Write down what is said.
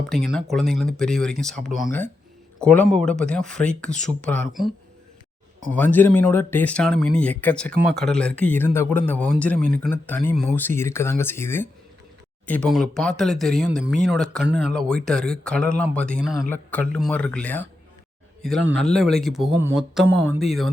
சாப்பிட்டிங்கன்னா குழந்தைங்கலேருந்து பெரிய வரைக்கும் சாப்பிடுவாங்க. குழம்பை விட பார்த்திங்கன்னா ஃப்ரைக்கு சூப்பராக இருக்கும். வஞ்சிர மீனோட டேஸ்ட்டான மீன் எக்கச்சக்கமாக கடலில் இருக்குது. இருந்தால் கூட இந்த வஞ்சிர மீனுக்குன்னு தனி மவுசு இருக்க தாங்க செய்யுது. இப்போ உங்களுக்கு பார்த்தாலே தெரியும், இந்த மீனோட கண் நல்லா ஒயிட்டாக இருக்குது. கலர்லாம் பார்த்தீங்கன்னா நல்லா கல் மாதிரி இருக்கு இல்லையா? இதெல்லாம் நல்ல விலைக்கு போகும். மொத்தமாக வந்து இதை வந்து.